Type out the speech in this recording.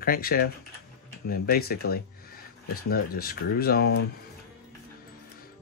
Crankshaft, and then basically this nut just screws on.